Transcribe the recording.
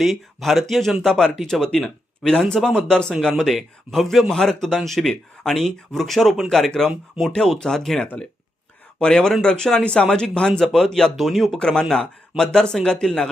भारतीय जनता पार्टीच्या वतीनं विधानसभा मतदारसंघांमध्ये भव्य महारक्तदान शिबिर आणि वृक्षारोपण कार्यक्रम मोठ्या उत्साहात घेण्यात आले. पर्यावरण रक्षण आणि सामाजिक भान जपत या दोन्ही उपक्रमांना मतदारसंघातील नागरिक.